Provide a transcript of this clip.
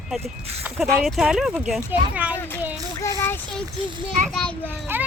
Hadi. Bu kadar yeterli mi bugün? Yeterli. Bu kadar şey çizmekten. Evet.